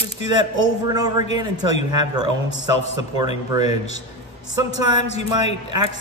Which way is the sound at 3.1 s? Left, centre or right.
Centre.